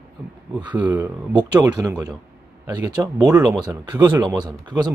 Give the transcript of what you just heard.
그 목적을 두는 거죠. 아시겠죠? 뭐를 넘어서는, 그것을 넘어서는. 그것은.